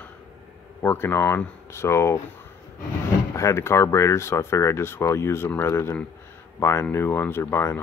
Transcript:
Working on. So I had the carburetors, so I figured I'd just well use them rather than buying new ones or buying a